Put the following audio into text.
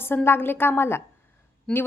लागले कामाला.